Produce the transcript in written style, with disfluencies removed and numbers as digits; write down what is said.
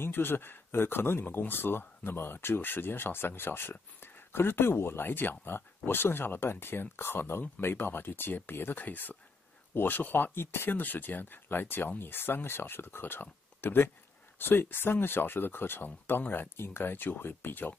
因就是，可能你们公司那么只有时间上三个小时，可是对我来讲呢，我剩下了半天，可能没办法去接别的 case，我是花一天的时间来讲你三个小时的课程，对不对？所以三个小时的课程当然应该就会比较。